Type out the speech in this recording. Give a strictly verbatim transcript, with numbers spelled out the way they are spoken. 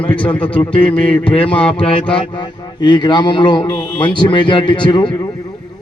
అనిపించినంత తృప్తి, మీ ప్రేమ ఆప్యాయత. ఈ గ్రామంలో మంచి మెజార్టీ ఇచ్చిర్రు.